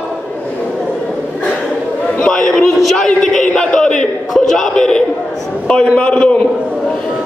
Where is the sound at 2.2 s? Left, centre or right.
Centre.